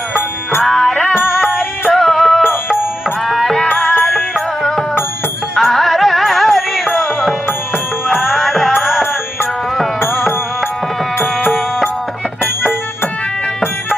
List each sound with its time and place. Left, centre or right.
0.6 s music: centre
2.4 s music: left
3.2 s music: centre
5.5 s music: centre
8.0 s music: centre
10.0 s music: left